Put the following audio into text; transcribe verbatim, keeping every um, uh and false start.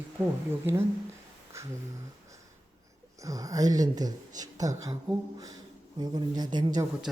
있고, 여기는 그 어, 아일랜드 식탁하고, 여기는 이제 냉장고.